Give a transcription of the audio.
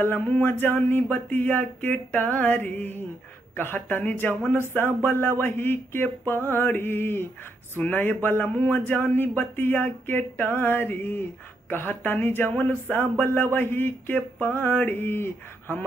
बलमुआ जानी बतिया के टारी, कहतनी जवन सा बलवही के पड़ी। सुनाए बलमुआ जानी बतिया के टारी, कहतनी जवन सा बलवही के पड़ी। हम।